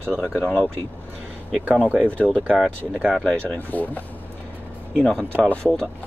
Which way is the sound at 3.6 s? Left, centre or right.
Left.